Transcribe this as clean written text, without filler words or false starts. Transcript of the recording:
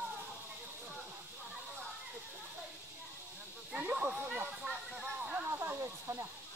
那你不吃呢？我拿啥也吃呢？